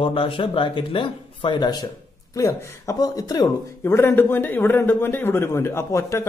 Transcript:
4 dash ബ്രാക്കറ്റിലെ 5 dash. Clear? അപ്പോൾ ഇത്രയേ ഉള്ളൂ. ഇവിടെ 2 പോയിന്റ്, ഇവിടെ 2 പോയിന്റ്, ഇവിടെ ഒരു പോയിന്റ്. അപ്പോൾ ഒറ്റ.